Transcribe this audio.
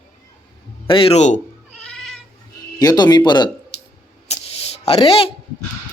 हे हिरो, येतो मी परत. अरे.